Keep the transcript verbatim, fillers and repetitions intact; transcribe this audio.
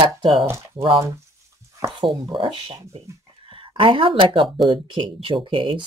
That uh, round foam brush. I have like a bird cage, okay?